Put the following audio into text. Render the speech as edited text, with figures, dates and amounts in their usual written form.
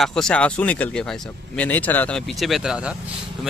आंखों से आंसू निकल गए भाई साहब। मैं नहीं चला रहा था, मैं पीछे बैठ रहा था, तो मैं।